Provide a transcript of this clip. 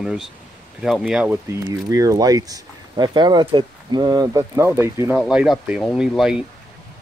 Owners could help me out with the rear lights. And I found out that no, they do not light up. They only light.